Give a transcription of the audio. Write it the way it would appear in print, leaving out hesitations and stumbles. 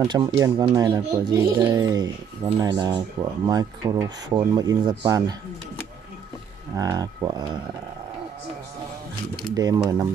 100 yên. Con này là của gì đây? Con này là của microphone made in Japan, của DM5.